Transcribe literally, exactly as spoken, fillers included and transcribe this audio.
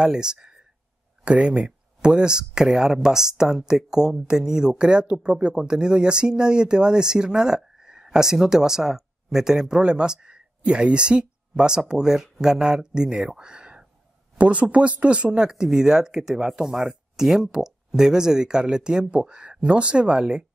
Créeme, puedes crear bastante contenido. Crea tu propio contenido y así nadie te va a decir nada. Así no te vas a meter en problemas y ahí sí vas a poder ganar dinero. Por supuesto, es una actividad que te va a tomar tiempo. Debes dedicarle tiempo. No se vale.